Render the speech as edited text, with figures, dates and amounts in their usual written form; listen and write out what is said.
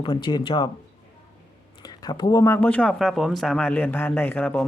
เพิ่นชื่นชอบ ครับผู้บ่มักบ่ชอบครับผมสามารถเลื่อนผ่านได้ครับผม